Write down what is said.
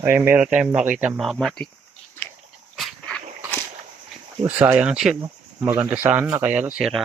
Ay meron tayong makita mga kamatik. Oh, sayang siya, no? Maganda sana kaya lang sira.